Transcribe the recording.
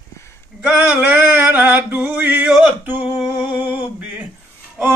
Galera do YouTube.